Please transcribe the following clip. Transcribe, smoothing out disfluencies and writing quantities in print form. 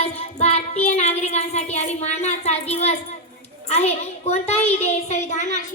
भारतीय नागरिकांसाठी अभिमानाचा दिवस आहे. कोणताही देश संविधानाशिवाय.